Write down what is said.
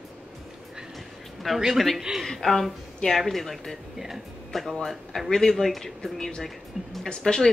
No, really? Kidding. Yeah, I really liked it. Yeah. Like a lot. I really liked the music, especially.